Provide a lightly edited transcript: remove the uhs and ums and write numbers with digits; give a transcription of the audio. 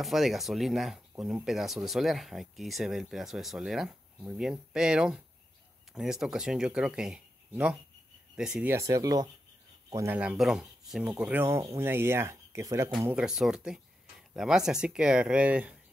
De gasolina con un pedazo de solera. Aquí se ve el pedazo de solera, muy bien, pero en esta ocasión yo creo que no, decidí hacerlo con alambrón. Se me ocurrió una idea que fuera como un resorte la base, así que agarré